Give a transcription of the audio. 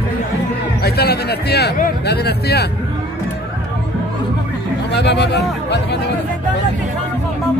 Ahí está la dinastía, la dinastía. Va, va, va, va, va, va, va.